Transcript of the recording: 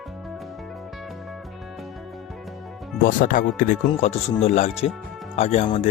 বসা ঠাকুরটি দেখুন কত সুন্দর লাগছে। আগে আমাদের।